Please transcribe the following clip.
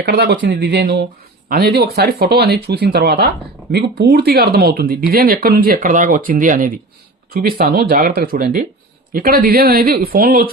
ఎక్కడ దాకా వచ్చింది డిజైన్ అనేది ఒకసారి ఫోటో అనేది చూసిన తర్వాత మీకు పూర్తిగా అర్థమవుతుంది డిజైన్ ఎక్కడి నుంచి ఎక్కడ దాకా వచ్చింది అనేది. చూపిస్తాను, జాగ్రత్తగా చూడండి. ఇక్కడ డిజైన్ అనేది ఫోన్లో.